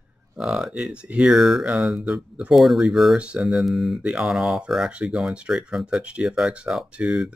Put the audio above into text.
It's here, the forward and reverse, and then the on-off are actually going straight from TouchGFX out to